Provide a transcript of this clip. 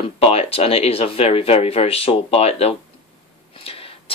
Bite, and it is a very, very, very sore bite. They'll